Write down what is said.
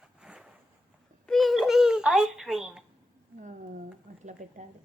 Ice cream. అట్లా పెట్టాలి.